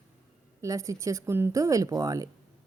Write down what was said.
ఇలా స్టిచ్ చేసుకుంటూ వెళ్ళిపోవాలి.